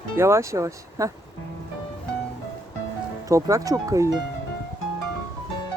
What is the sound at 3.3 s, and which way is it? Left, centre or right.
Speech, centre.